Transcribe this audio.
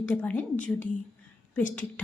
দিতে পারেন যদি বেশ ঠিকঠাক।